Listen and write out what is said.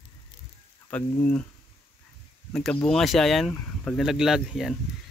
Pag nagkabunga siya, yan. Pag nalaglag, yan.